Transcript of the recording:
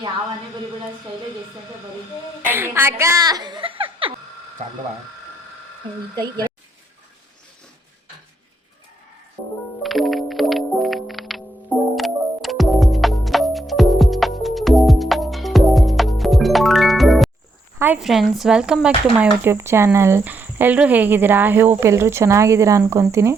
ಯಾವನೇ ಬರಿಬೇಡ, ಸ್ಟೈಲಾಗಿ ಎಸ್ ಅಂತ ಬರಿ. ಅಕ್ಕ. Hi friends, welcome back to my YouTube channel. ಎಲ್ಲರೂ ಹೇಗಿದ್ದೀರಾ? I hope ಎಲ್ಲರೂ ಚೆನ್ನಾಗಿದ್ದೀರಾ ಅನ್ಕೊತೀನಿ.